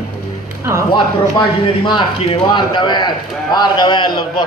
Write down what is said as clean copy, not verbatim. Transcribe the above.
Quattro pagine di macchine, guarda bello, guarda bello.